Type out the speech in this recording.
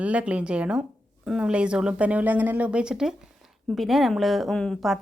Clean ചെയ്യണം. ലൈസോളും പെനോലും അങ്ങനെയെല്ലാം ഉപയോഗിച്ചിട്ട്. പിന്നെ നമ്മൾ.